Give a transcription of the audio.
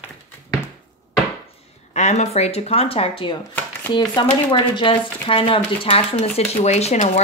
I'm afraid to contact you. See, if somebody were to just kind of detach from the situation and work